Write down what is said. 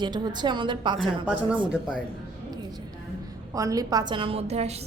যেটা হচ্ছে আমাদের 5 আনা। হ্যাঁ, 5 আনার মধ্যে পায়েল। অনলি 5 আনার মধ্যে আসছে।